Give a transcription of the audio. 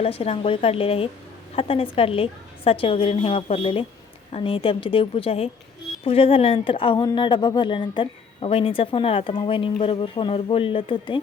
अशी रांगोळी काढलेली आहे, हातानेच काढले, साचे वगैरे नाही वापरलेले. आणि ते आमची देवपूजा आहे. पूजा झाल्यानंतर आहोंना डबा भरल्यानंतर वहिनीचा फोन आला, तर मग वहिनींबरोबर फोनवर बोलत होते.